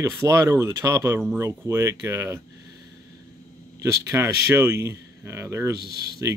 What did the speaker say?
Take a flight over the top of them real quick, just to kind of show you. There's the